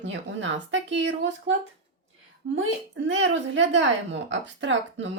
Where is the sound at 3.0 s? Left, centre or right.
Right.